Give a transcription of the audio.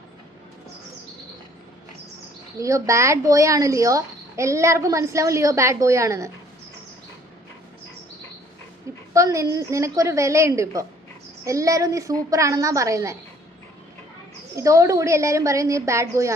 Leo bad boy ആണ് Leo. എല്ലാവർക്കും മനസ്സിലാവും Leo bad boy ആണെന്ന്. ഇപ്പം നിനക്കൊരു വിലയുണ്ട്. ഇപ്പം എല്ലാവരും നീ സൂപ്പർ ആണെന്നാ പറയുന്നത്. ഇതോടുകൂടി എല്ലാവരും പറയും നീ ബാഡ് ബോയ്.